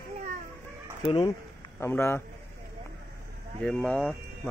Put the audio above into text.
চলুন আমরা যে মা।